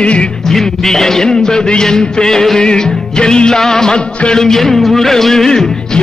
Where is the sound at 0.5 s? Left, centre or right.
Centre.